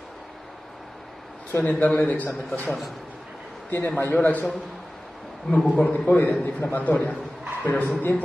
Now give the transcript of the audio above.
Suelen darle dexametasona. Tiene mayor acción glucocorticoide antiinflamatoria, pero su tiempo